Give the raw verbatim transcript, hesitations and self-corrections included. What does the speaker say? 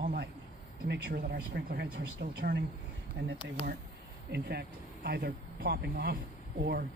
All night to make sure that our sprinkler heads were still turning and that they weren't, in fact, either popping off or